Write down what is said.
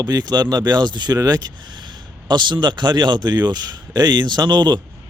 Bıyıklarına beyaz düşürerek aslında kar yağdırıyor. Ey insanoğlu!